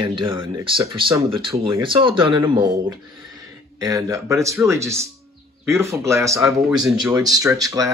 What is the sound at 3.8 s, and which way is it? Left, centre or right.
Speech, centre.